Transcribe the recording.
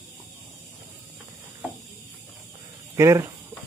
Oke, Lur.